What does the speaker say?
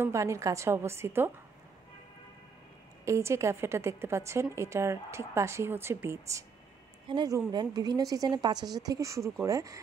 পানির কাছে অবস্থিত। এই যে ক্যাফেটা দেখতে পাচ্ছেন, এটার ঠিক পাশেই হচ্ছে বিচ। এখানে রুম রেন্ট বিভিন্ন সিজনে ৫,০০০ থেকে শুরু করে।